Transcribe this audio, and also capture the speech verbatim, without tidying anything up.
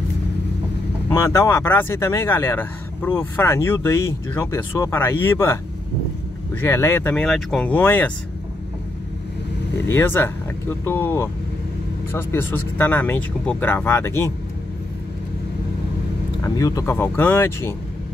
Mandar um abraço aí também, galera, pro Franildo aí, de João Pessoa, Paraíba. O Geleia também lá de Congonhas. Beleza? Aqui eu tô... São as pessoas que tá na mente aqui um pouco gravada aqui. Hamilton Cavalcante.